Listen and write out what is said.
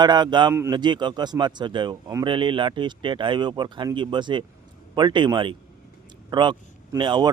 ગામ નજીક અકસ્માત સર્જાયો. અમરેલી લાઠી સ્ટેટ હાઈવે ઉપર ખાનગી બસે પલટી મારી ટ્રકને.